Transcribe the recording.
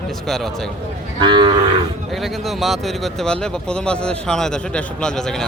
Square বাচ্চা এগুলো। এগুলো কিন্তু মা তৈরি করতে পারলে বা প্রথম বাচ্চাদের ষাঁড় হয় দর্শক, 150 প্লাস বেচা কিনা।